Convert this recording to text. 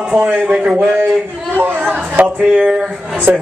Point, make your way up here. Say